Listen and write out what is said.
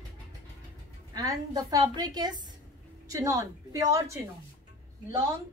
And the fabric is chinon, pure chinon, long.